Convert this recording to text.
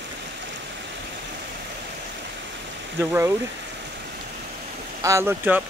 The road. I looked up.